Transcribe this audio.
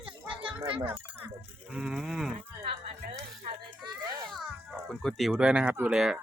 อืม ขอบคุณคุณติ๋วด้วยนะครับ ดูแล